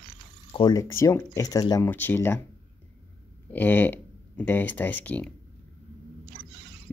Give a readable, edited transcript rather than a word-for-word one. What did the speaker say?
Colección. Esta es la mochila de esta skin.